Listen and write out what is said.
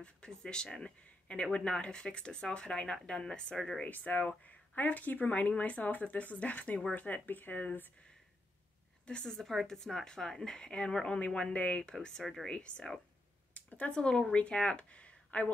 Position, and it would not have fixed itself had I not done this surgery. So I have to keep reminding myself that this was definitely worth it, because this is the part that's not fun, and we're only one day post-surgery. So, but that's a little recap. I will